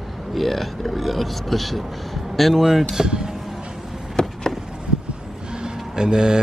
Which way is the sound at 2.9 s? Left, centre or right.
Centre.